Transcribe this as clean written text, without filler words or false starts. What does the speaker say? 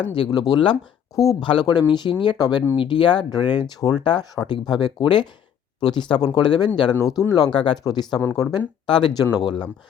যেগুলো বললাম, খুব ভালো করে মিশিয়ে নিয়ে টবের মিডিয়া ড্রেনেজ হোলটা সঠিকভাবে করে প্রতিস্থাপন করে দেবেন। যারা নতুন লঙ্কা গাছ প্রতিস্থাপন করবেন তাদের জন্য বললাম।